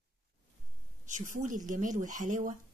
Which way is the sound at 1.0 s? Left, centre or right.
Right.